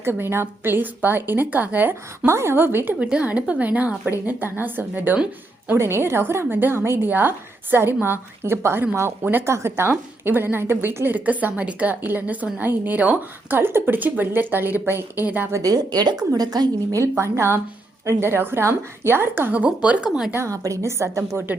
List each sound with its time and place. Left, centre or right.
0.0 s a woman's voice: right
2.2 s a woman's voice: right
3.0 s a woman's voice: centre
5.7 s a woman's voice: right
15.6 s a woman's voice: right
16.9 s a woman's voice: right; by 20.1 s centre
20.1 s a woman's voice: centre
20.3 s a woman's voice: right